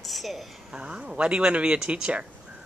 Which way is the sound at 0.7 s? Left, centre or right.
Right.